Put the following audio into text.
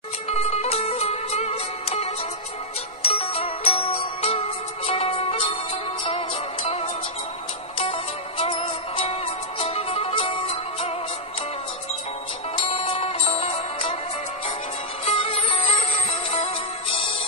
(no speech)